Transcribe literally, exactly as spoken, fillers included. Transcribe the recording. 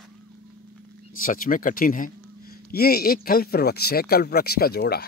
सच में कठिन है। ये एक कल्प वृक्ष है, कल्प वृक्ष का जोड़ा।